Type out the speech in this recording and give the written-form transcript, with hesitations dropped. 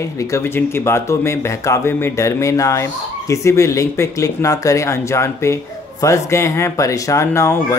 Recovery agent की बातों में, बहकावे में, डर में ना आए, किसी भी लिंक पे क्लिक ना करें अनजान पे। फंस गए हैं, परेशान ना हो।